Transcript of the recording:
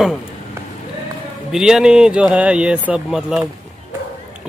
बिरयानी जो है ये सब मतलब।